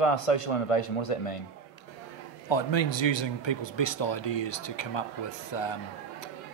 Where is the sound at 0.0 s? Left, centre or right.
Left.